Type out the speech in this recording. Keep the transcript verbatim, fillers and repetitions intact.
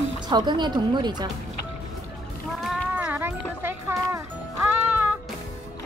적응의 동물이죠. 와, 아랑이도 셀카. 아!